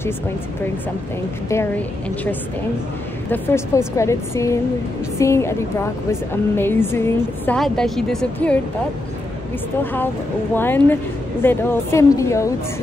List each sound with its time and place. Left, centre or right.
1.5 s a woman's voice: centre
3.3 s a woman's voice: centre
9.9 s a woman's voice: centre